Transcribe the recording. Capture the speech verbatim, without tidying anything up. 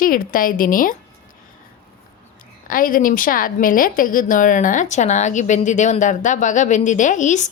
ಇಡ್ತಾಯಿದ್ದೀನಿ. ಐದು ನಿಮಿಷ ಆದಮೇಲೆ ತೆಗೆದು ನೋಡೋಣ. ಚೆನ್ನಾಗಿ ಬೆಂದಿದೆ, ಒಂದು ಅರ್ಧ ಭಾಗ ಬೆಂದಿದೆ. ಈ.